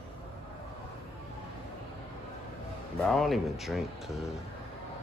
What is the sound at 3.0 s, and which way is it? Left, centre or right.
A man's voice, centre.